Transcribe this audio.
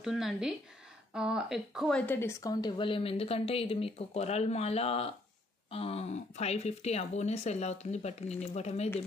అవుతుందండి. ఎక్కువ అయితే డిస్కౌంట్ ఇవ్వలేము, ఎందుకంటే ఇది మీకు కొరల్ మాల 550 అబోనే సెల్ అవుతుంది. బట్ నేను ఇవ్వటమే.